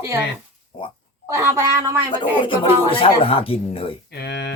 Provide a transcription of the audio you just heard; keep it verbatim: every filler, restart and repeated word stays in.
เจียว แม่ ไปหาไปหาหน่อไม้มา มันโอ้ยจะมาอยู่ในเช้าแล้วหากินเลย เออ